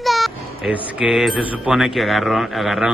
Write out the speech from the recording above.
Es que se supone que agarraron.